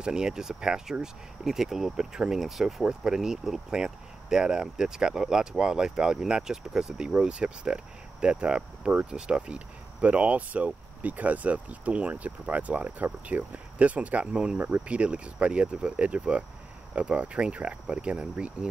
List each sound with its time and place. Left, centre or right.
0.0 s speech: centre
14.6 s speech: right